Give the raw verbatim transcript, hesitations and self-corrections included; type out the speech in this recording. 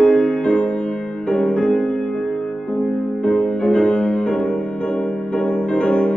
(no speech)